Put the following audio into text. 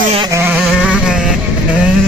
(no speech)